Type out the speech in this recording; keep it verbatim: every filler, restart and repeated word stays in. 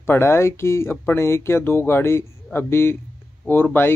पड़ा है कि अपन एक या दो गाड़ी अभी और बाई।